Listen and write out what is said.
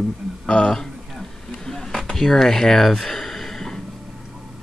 Here I have